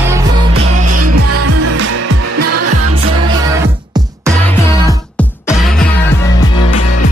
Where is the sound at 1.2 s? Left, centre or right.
Right.